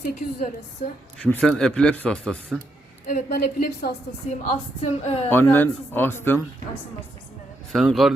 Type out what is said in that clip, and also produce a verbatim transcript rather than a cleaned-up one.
sekiz yüz arası. Şimdi sen epilepsi hastasısın. Evet, ben epilepsi hastasıyım. Astım, e, Annen rahatsızlığı astım. Astım hastasıyım, evet. Senin kardeşin.